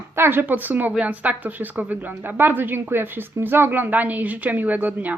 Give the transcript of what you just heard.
Także podsumowując, tak to wszystko wygląda. Bardzo dziękuję wszystkim za oglądanie i życzę miłego dnia.